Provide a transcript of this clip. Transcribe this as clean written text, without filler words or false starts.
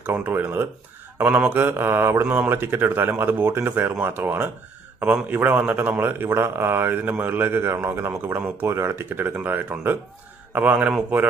Counter വരുന്നത്. അപ്പം നമുക്ക് അവിടുന്ന് നമ്മൾ ടിക്കറ്റ് എടുത്താലും അത് ബോട്ടിന്റെ ഫെയർ മാത്രമാണ്. അപ്പം ഇവിടെ വന്നിട്ട് നമ്മൾ ഇവിടെ ഇതിന്റെ മുകളിലേക്ക് കയറണമെങ്കിൽ നമുക്കിവിടെ 30 രൂപയുടെ ടിക്കറ്റ് എടുക്കേണ്ടതായിട്ടുണ്ട്. അപ്പോൾ അങ്ങനെ 30 രൂപ.